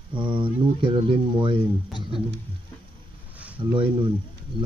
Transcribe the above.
Nu Caroline Moi in, aloinun.